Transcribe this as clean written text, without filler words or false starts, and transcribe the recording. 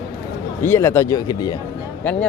Iyalah toju' ghâdhiyâ. Kan.